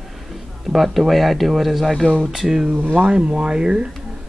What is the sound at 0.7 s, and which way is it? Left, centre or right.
Speech, centre.